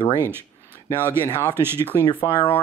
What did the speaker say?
The range. Now again, how often should you clean your firearm?